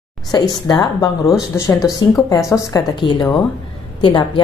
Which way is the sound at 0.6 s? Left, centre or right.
Centre.